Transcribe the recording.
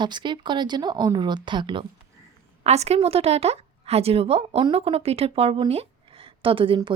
Subscribe করার জন্য অনুরোধ থাকলো। আজকের মতো টাটা, হাজির হব অন্য কোনো পিঠের পর্ব নিয়ে। ততদিন।